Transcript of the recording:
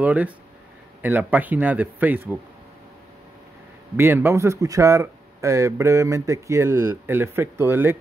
En la página de Facebook. Bien, vamos a escuchar brevemente aquí el efecto del eco.